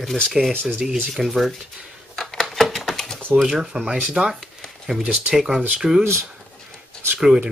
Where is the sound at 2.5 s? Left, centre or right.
Centre.